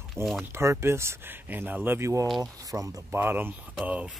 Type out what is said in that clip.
on purpose. And I love you all from the bottom of